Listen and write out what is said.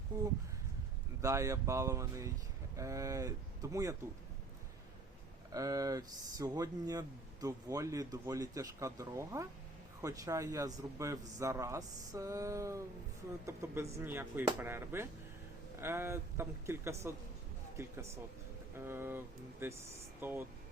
Да, я балований. Тому я тут. Сьогодні доволі, доволі тяжка дорога. Хоча я зробив за раз, тобто без ніякої перерви. Там кількасот, десь 100.